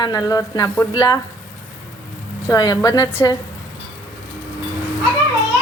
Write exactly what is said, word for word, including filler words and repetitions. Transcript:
લોટના પુડલા જો અહીંયા બને છે.